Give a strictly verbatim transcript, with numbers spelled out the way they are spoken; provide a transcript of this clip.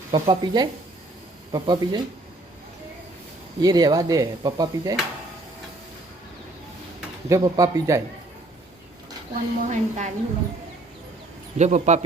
પપ્પા પી જાય, પપ્પા પી જાય. એ રહેવા દે, પપ્પા પી જાય. જો પપ્પા પી જાય. જો પપ્પા.